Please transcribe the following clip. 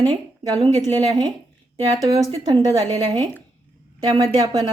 घालून घेतलेले आहे. ते आता व्यवस्थित थंड झालेले आहे. त्यामध्ये आपण.